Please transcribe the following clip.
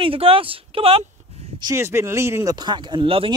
Eat the grass. Come on. She has been leading the pack and loving it.